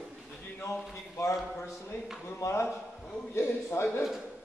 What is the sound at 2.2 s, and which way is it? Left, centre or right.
A man's voice, left.